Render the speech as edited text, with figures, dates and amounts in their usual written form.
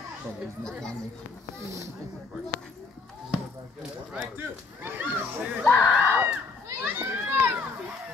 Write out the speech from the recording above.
Probably not on me. Right, two.